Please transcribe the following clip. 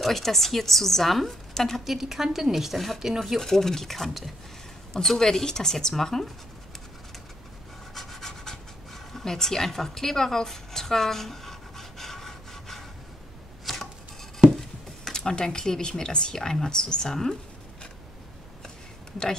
Euch das hier zusammen, dann habt ihr die Kante nicht, dann habt ihr nur hier oben die Kante. Und so werde ich das jetzt machen. Jetzt hier einfach Kleber rauftragen. Und dann klebe ich mir das hier einmal zusammen. Und da ich